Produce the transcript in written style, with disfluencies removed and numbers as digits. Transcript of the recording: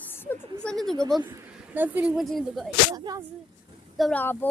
No to za niedługo, bo na film będzie niedługo. Ej, obrazy. Dobra, bo.